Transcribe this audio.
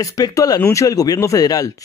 Respecto al anuncio del gobierno federal